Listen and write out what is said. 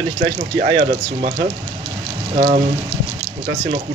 Wenn ich gleich noch die Eier dazu mache und das hier noch gut